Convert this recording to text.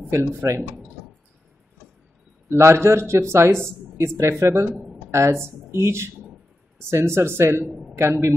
film frame. Larger chip size is preferable as each sensor cell can be